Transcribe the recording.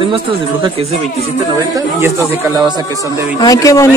Tengo estas de bruja que es de 27.90 y estas de calabaza que son de 23. Ay, qué bonito.